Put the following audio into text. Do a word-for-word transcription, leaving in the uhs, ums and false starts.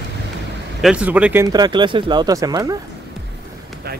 Él se supone que entra a clases la otra semana.